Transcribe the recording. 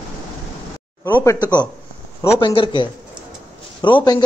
Rope எடுத்துக்கோ. Rope எங்க இருக்கு? ரோப் எங்க?